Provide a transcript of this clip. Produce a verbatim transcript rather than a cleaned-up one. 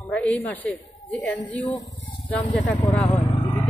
আমরা এই মাসে যে এনজিওগ্রাম যেটা করা হয়।